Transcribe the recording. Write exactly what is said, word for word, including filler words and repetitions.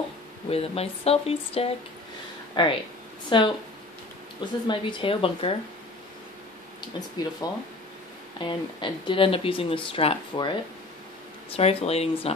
With my selfie stick. Alright, so this is my Buteo bunker. It's beautiful. And I did end up using the strap for it. Sorry if the lighting's not